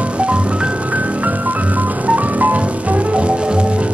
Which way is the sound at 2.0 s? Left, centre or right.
Right.